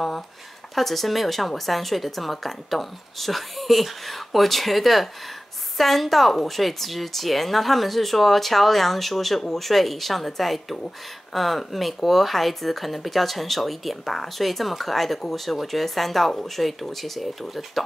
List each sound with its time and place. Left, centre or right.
0.7 s speech: centre